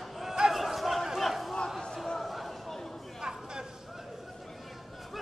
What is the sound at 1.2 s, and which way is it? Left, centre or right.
Crowd, centre.